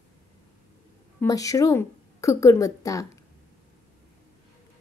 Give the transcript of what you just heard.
Mushroom कुकुरमुत्ता।